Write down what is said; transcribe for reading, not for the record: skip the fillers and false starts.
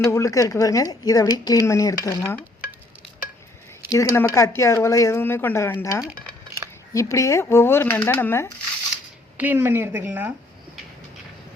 இந்த உள்ளுக்க இருக்கு பாருங்க, இதை அப்படியே க்ளீன் பண்ணி எடுத்துடலாம். இதுக்கு நம்ம கத்தி அருவலை எதுவுமே கொண்டு வர வேண்டாம். இப்படியே ஒவ்வொரு நண்டாக நம்ம க்ளீன் பண்ணி எடுத்துக்கலாம்.